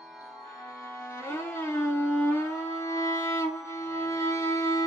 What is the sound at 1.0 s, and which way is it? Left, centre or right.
Music, left.